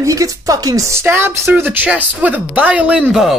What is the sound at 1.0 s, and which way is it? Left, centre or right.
Speech, right.